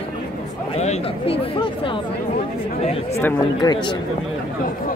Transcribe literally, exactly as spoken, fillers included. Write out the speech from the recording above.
Suntem în Grecia.